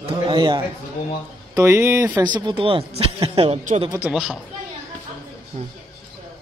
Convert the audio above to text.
哎呀，直播吗？抖音粉丝不多，做的不怎么好。嗯。